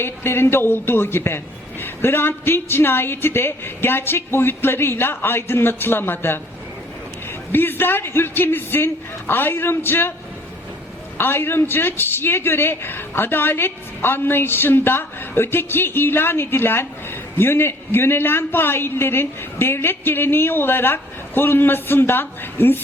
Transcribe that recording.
Cinayetlerinde olduğu gibi Hrant Dink cinayeti de gerçek boyutlarıyla aydınlatılamadı. Bizler ülkemizin ayrımcı kişiye göre adalet anlayışında öteki ilan edilen, yönelen faillerin devlet geleneği olarak korunmasından.